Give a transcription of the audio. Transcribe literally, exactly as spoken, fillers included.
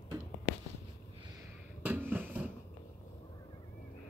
(no speech)